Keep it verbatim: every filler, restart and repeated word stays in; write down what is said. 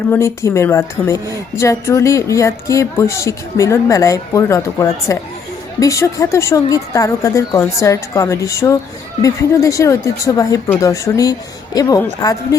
Harmony থিমের মাধ্যমে, যা ট্রুলি রিয়াদকে বৈশ্বিক মিলন মেলায় পরিণত করেছে। বিশ্বখ্যাত সঙ্গীত তারকাদের concert, comedy show, বিভিন্ন দেশের ঐতিহ্যবাহী প্রদর্শনী এবং আধুনিক।